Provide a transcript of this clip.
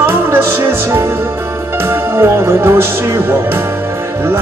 的事情，我们都希望。